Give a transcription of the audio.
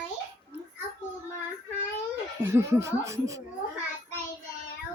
เอาปูมาให้ ปูหายไปแล้ว